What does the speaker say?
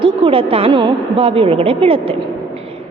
ಅದು ಕೂಡ ತಾನು ಬಾವಿ ಒಳಗಡೆ ಬೀಳುತ್ತೆ.